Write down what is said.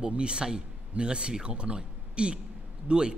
ບໍ່ມີໄຊເໜືອຊີວິດຂອງຂ້ານ້ອຍອີກ ດ້ວຍ